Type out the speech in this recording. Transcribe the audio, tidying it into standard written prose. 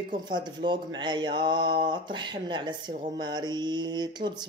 بكم في هذا ال vlog معايا. ترحمنا على السي الغماري، طلبت.